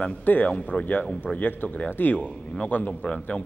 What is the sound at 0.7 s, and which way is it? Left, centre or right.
Speech, left.